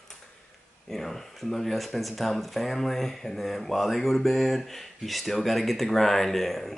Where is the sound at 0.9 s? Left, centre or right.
Centre.